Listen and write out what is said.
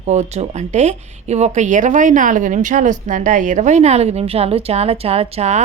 అంటే ఇవి ఒక 24 నిమిషాలు వస్తుందంటే ఆ 24 నిమిషాలు చాలా చాలా చాలా.